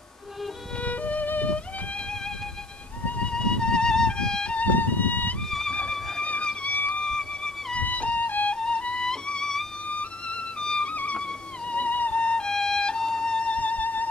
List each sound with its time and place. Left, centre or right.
0.8 s music: left
3.2 s music: left
4.7 s music: left
5.7 s music: left
6.7 s music: left
7.1 s music: left
7.8 s music: left
8.5 s music: left
9.0 s music: left
10.9 s music: left
12.2 s music: left
12.4 s music: centre; by 13.6 s left
13.6 s music: left